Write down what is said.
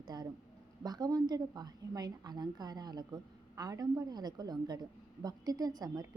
భగవంతుడు బాహ్యమైన అలంకారాలకు, ఆడంబరాలకు లొంగడు. భక్తితో.